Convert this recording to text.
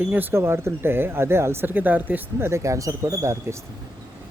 కంటిన్యూస్గా వాడుతుంటే అదే అల్సర్కి దారితీస్తుంది, అదే క్యాన్సర్ కూడా దారితీస్తుంది.